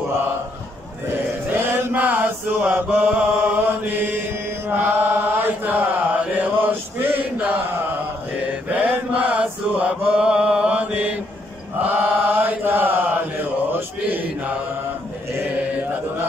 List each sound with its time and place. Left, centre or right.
1.5 s mantra: right
11.9 s chant: centre
13.7 s mantra: right